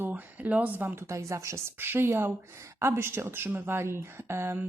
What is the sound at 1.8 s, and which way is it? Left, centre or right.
A woman's voice, right.